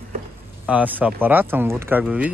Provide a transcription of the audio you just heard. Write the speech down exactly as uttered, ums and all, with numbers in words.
А с аппаратом, вот как вы видите,